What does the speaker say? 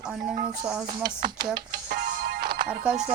Annem yoksa ağzıma sıçacak. Arkadaşlar.